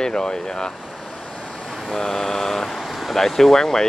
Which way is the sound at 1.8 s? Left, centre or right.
Centre.